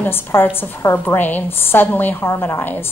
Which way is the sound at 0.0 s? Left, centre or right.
Left.